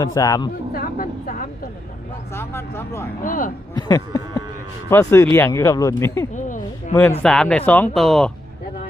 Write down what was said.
13,000 13,300 ตัวนั้นน่ะ 3,300 เออ เพราะซื้อเลี้ยงอยู่ครับรุ่นนี้ เออ 13,000ได้สองโตว จะน้อ